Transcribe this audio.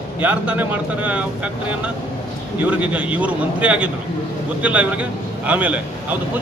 ಯಾರು ತಾನೇ ಮಾಡ್ತಾರೆ ಆ ಫ್ಯಾಕ್ಟ್ರಿಯನ್ನು? ಇವರಿಗೆ ಇವರು ಮಂತ್ರಿ ಆಗಿದ್ರು, ಗೊತ್ತಿಲ್ಲ ಇವರಿಗೆ. ಆಮೇಲೆ ಅದು.